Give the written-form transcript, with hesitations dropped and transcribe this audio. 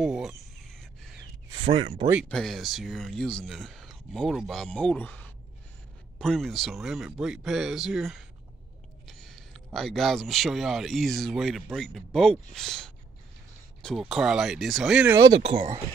Front brake pads here. I'm using the Motorbimotor premium ceramic brake pads here. Alright guys, I'm gonna show y'all the easiest way to break the bolts to a car like this or any other car.